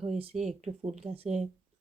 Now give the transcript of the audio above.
হয়েছে, একটু ফুল গাছে।